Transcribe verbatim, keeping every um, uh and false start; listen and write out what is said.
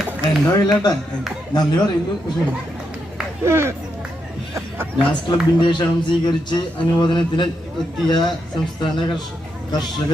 എന്റെ കയ്യിലാട്ടാ, നന്ദി പറയുന്നു. ലാസ് ക്ലബിന്റെ ക്ഷണം സ്വീകരിച്ച് അനുമോദനത്തിന് എത്തിയ സംസ്ഥാന കർഷ കർഷക.